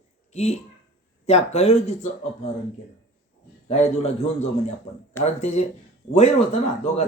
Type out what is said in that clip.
की त्या कयाधूचं अपहरण केलं. कयाधूला घेऊन जाऊ म्हणे आपण, कारण ते जे वैर होतं ना दोघांचं.